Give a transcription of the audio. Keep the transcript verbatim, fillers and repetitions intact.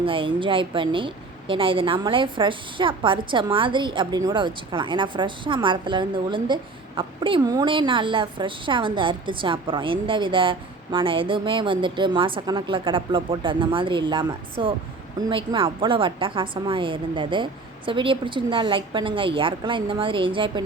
Enjoy பண்ணி. ஏன்னா இது நம்மளே ஃப்ரெஷ்ஷாக பறித்த மாதிரி அப்படின்னு கூட வச்சுக்கலாம். ஏன்னா ஃப்ரெஷ்ஷாக மரத்துலேருந்து உளுந்து அப்படியே மூணே நாளில் ஃப்ரெஷ்ஷாக வந்து அறுத்து சாப்பிட்றோம். எந்த விதமான எதுவுமே வந்துட்டு மாதக்கணக்கில் கிடப்பில் போட்டு அந்த மாதிரி இல்லாமல். ஸோ உண்மைக்குமே அவ்வளோ அட்டகாசமாக இருந்தது. ஸோ வீடியோ பிடிச்சிருந்தா லைக் பண்ணுங்கள். யாருக்கெல்லாம் இந்த மாதிரி என்ஜாய் பண்ணி.